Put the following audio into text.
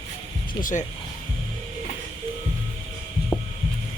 Susi.